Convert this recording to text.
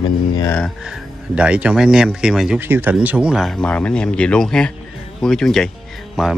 Mình đợi cho mấy anh em khi mà chút xíu thỉnh xuống là mời mấy anh em về luôn ha quý chú anh chị. Mời.